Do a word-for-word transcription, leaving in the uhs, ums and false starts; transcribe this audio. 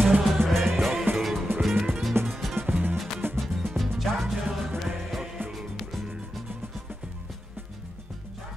Doctor Ray. Doctor Ray.